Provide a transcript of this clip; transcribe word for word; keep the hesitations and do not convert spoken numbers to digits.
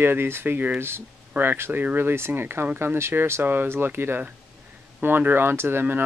These figures were actually releasing at Comic-Con this year, so I was lucky to wander onto them and